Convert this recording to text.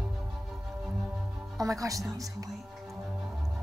Oh my gosh, the music. Awake.